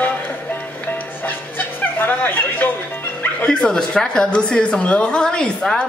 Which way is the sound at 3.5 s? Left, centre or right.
Centre.